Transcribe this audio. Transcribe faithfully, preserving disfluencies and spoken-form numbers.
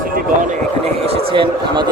গণ এখানে এসেছেন আমাদের।